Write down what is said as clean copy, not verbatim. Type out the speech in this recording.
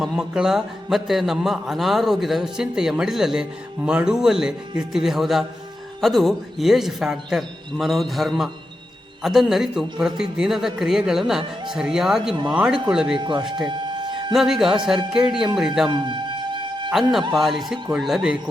ಮೊಮ್ಮಕ್ಕಳ ಮತ್ತು ನಮ್ಮ ಅನಾರೋಗ್ಯದ ಚಿಂತೆಯ ಮಡಿಲಲ್ಲೇ ಮಡುವಲ್ಲೇ ಇರ್ತೀವಿ, ಹೌದಾ? ಅದು ಏಜ್ ಫ್ಯಾಕ್ಟರ್, ಮನೋಧರ್ಮ. ಅದನ್ನರಿತು ಪ್ರತಿದಿನದ ಕ್ರಿಯೆಗಳನ್ನು ಸರಿಯಾಗಿ ಮಾಡಿಕೊಳ್ಳಬೇಕು ಅಷ್ಟೇ. ನಾವೀಗ ಸರ್ಕೇಡಿಯಂ ರಿದಮ್ ಅನ್ನ ಪಾಲಿಸಿಕೊಳ್ಳಬೇಕು.